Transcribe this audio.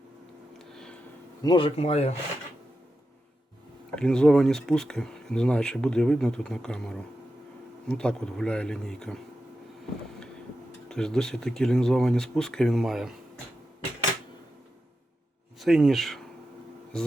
Ножик має лінзовані спуски. Не знаю, чи буде видно тут на камеру. Ну так от гуляє лінійка. Тобто досить такі лінзовані спуски він має. Цей ніж.